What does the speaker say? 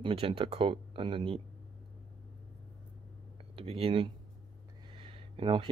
Magenta code underneath at the beginning. And now